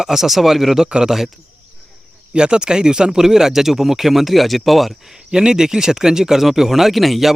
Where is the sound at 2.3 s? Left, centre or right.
Right; by 5.1 s centre.